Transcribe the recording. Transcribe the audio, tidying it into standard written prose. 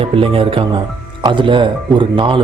பிள்ளைங்க இருக்காங்க. அதில் ஒரு 4